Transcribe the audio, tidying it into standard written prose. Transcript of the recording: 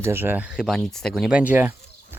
Widzę, że chyba nic z tego nie będzie.